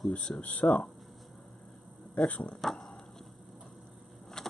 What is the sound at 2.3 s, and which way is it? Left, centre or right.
Speech, left.